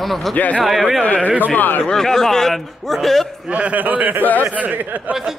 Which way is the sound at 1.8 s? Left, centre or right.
Centre.